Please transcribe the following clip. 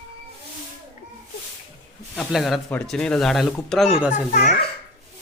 आपल्या घरात फडचे नाही तर झाडाला खूप त्रास होत असेल तुम्हाला.